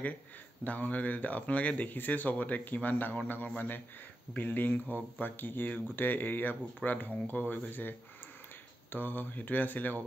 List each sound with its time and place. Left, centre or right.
0.7 s speech: left
8.9 s speech: left